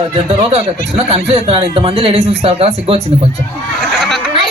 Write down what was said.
జంతువులు. Okay okay, చిన్న confuse అవుతున్నాను. ఇంతమంది లేడీస్ చూస్తారు కదా, సిగ్గు వచ్చింది కొంచెం.